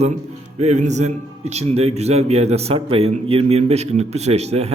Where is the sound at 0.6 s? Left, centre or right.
Right.